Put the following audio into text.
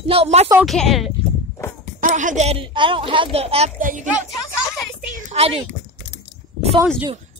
No, my phone can't edit. I don't have the edit. I don't have the app that you can. Bro, tell Zaka to stay in the I do. Phones do.